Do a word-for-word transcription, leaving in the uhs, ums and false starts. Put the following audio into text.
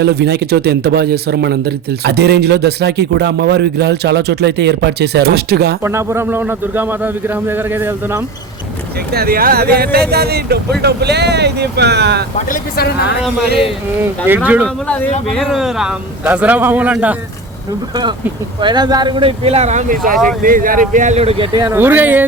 వినాయక చవితి ఎంత బాగా చేస్తారో మనందరికీ తెలుసు. అదే రేంజ్ లో దసరాకి కూడా అమ్మవారి విగ్రహాలు చాలా చోట్ల అయితే ఏర్పాటు చేశారు. ఫస్ట్ గా కొండాపురంలో ఉన్న దుర్గామాత విగ్రహం దగ్గరకి అయితే వెళ్తున్నాం. శక్తి అది కాదు, అది ఎట్లయితే అది డబ్బులు డబ్బులే ఇది ప- బట్టలు ఇప్పిస్తారు. ఆ, మరి ఇటు చూడు. మామూలు అది వేరు రామ్. దసరా మామూలు అంట. పోయినసారి కూడా ఇప్పిలా రామ్, ఈసారి శక్తి ఈసారి ఇప్పియాలి చూడు గట్టిగా. ఊరిగా.